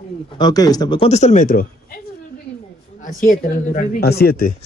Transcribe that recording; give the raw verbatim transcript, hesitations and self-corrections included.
Ok, está, ¿cuánto está el metro? A siete el Durán. A siete.